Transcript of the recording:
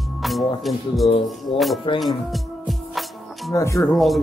You walk into the Wall of Fame. I'm not sure who all these